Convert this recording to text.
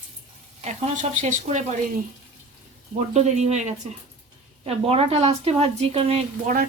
এখনও সব শেষ করে পারিনি, বড্ড দেরি হয়ে গেছে। বড়াটা লাস্টে ভাজছি, কারণ বড়া।